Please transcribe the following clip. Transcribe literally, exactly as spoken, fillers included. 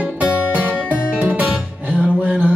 And when I